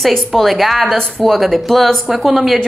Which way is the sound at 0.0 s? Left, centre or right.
Centre.